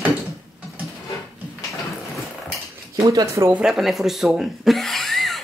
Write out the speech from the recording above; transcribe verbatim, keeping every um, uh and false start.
Je moet wat voor over hebben, hè, voor je zoon.